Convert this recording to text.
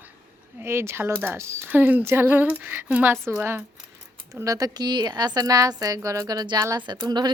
এই ঝালো দাস, ঝালো মাছুয়া। তোমরা তো কি আছে না আছে, ঘরে ঘরে জাল আছে তোমরা।